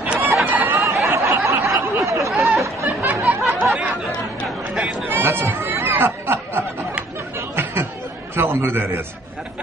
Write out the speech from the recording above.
That's tell them who that is.